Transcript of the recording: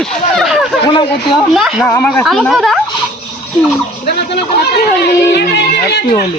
প্রণাম করতে দাও। না, আমার কাছে আমাকেও দাও। Happy Holi. Happy Holi.